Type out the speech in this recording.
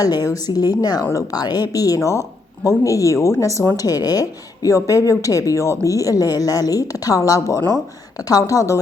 လဲကိုဆီလေးနှံ့အောင်လုပ်ပါတယ်။ပြီးရင်တော့မုန့်နှစ်ရည်ကိုနှစ်ဇွန်းထည့်တယ်။ပြီးတော့ပဲပြုတ်ထည့်ပြီးတော့မီးအလယ်လတ်လေး1000လောက်ပေါ့နော်။1000 1300။